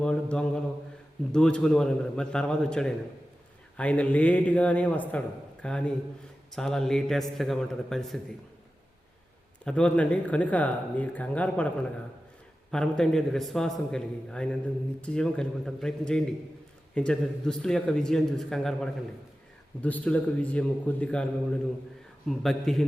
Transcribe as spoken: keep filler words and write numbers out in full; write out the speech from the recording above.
వాళ్ళు దొంగలు దోచుకునే వారు అన్నారు. మరి తర్వాత వచ్చాడు ఆయన. ఆయన లేటుగానే వస్తాడు, కానీ చాలా లేటెస్ట్గా ఉంటుంది పరిస్థితి. అర్థమవుతుందండి? కనుక మీరు కంగారు పడకుండా పరమ తండ్రి యందు విశ్వాసం కలిగి ఆయన యందు నిత్యజీవం కలిగి ఉంటాను ప్రయత్నం చేయండి. ఏం చేత దుష్టుల యొక్క విజయం చూసి కంగారు పడకండి. దుష్టులకు విజయము కొద్ది కాలమే ఉండును, భక్తిహీన.